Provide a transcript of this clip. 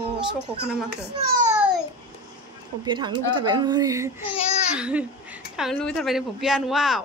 सख'खौ ना माखो? फम्फिया थांनो लुबैथारबाय, थांनो लुबैथारबाय फम्फिया न'आव।